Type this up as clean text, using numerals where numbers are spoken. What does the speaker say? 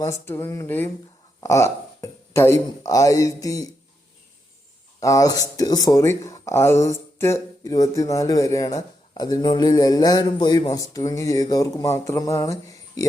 മസ്റ്ററിങ്ങിന്റെയും time August 24 വരെയാണ്. അതിനുള്ളിൽ എല്ലാവരും പോയി മസ്റ്ററിങ് ചെയ്തവർക്ക് മാത്രമാണ് ഈ